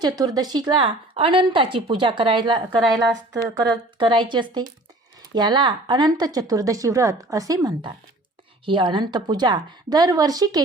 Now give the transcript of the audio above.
चतुर्दशीला अनंताची पूजा करायची असते. याला अनंत चतुर्दशी व्रत असे म्हणतात. ही अनंत पूजा दरवर्षी.